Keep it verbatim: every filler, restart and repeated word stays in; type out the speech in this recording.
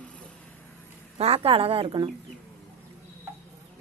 பார்க்க அழகாக இருக்கணும்.